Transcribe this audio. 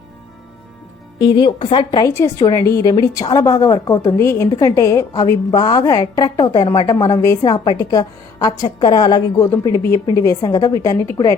ఇది ఒకసారి ట్రై చేసి చూడండి. ఈ రెమెడీ చాలా బాగా వర్క్ అవుతుంది. ఎందుకంటే అవి బాగా అట్రాక్ట్ అవుతాయి అన్నమాట. మనం వేసిన ఆ పటిక, ఆ చక్కెర, అలాగే గోధుమ పిండి, బియ్యం పిండి వేసాం కదా, వీటన్నిటి కూడా.